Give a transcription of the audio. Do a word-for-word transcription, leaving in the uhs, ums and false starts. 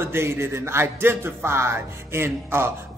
Validated and identified and uh,